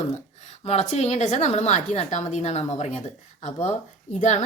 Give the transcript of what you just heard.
മുളച്ച് കഴിഞ്ഞിട്ട് വെച്ചാൽ നമ്മൾ മാറ്റി നട്ടാൽ മതി എന്നാണ് അമ്മ പറഞ്ഞത്. അപ്പോൾ ഇതാണ്.